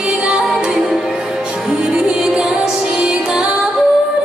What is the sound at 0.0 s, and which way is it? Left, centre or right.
Music, centre.